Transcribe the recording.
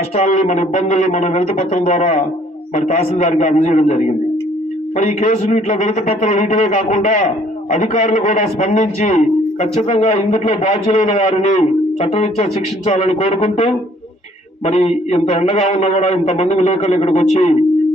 కష్టాలని, మన ఇబ్బందుల్ని మన వినతి పత్రం ద్వారా మరి తహసీల్దార్కి అందజేయడం జరిగింది. మరి ఈ కేసులు ఇట్లా వినతి పత్రాలు వీటివే కాకుండా అధికారులు కూడా స్పందించి ఖచ్చితంగా ఇందులో బాధ్యులైన వారిని చట్టరీత్యా శిక్షించాలని కోరుకుంటూ, మరి ఇంత ఎండగా ఉన్నా కూడా ఇంతమంది విలేకరులు ఇక్కడికి వచ్చి.